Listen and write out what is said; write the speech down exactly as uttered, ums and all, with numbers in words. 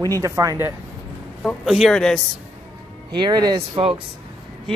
We need to find it. Oh, here it is. Here it is, folks.